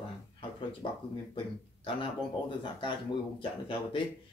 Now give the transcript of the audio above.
បានហើយផ្លូវច្បាប់គឺមានពេញកាលណាបងប្អូនទៅសហការជាមួយរោងចក្រនៅក្រៅប្រទេស។